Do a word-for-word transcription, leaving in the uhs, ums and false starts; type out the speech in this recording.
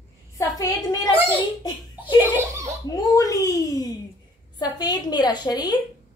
सफेद मेरा शरीर, मूली। सफेद मेरा शरीर।